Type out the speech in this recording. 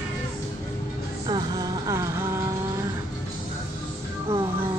Aha. Aha.